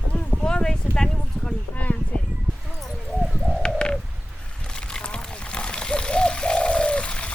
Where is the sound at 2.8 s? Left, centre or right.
Centre.